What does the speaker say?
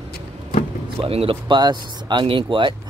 Sebab minggu lepas angin kuat.